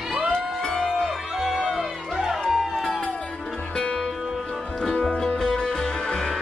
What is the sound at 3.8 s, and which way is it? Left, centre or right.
Music, left.